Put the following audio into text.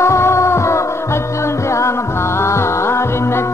A chun riang hmarin.